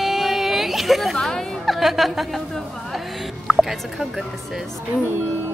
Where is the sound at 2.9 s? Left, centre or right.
Centre.